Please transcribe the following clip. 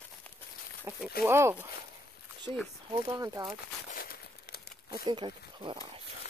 I think, whoa, jeez, hold on, dog. I think I can pull it off.